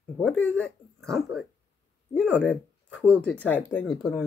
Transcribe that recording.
What is it? Comfort? You know that quilted type thing you put on.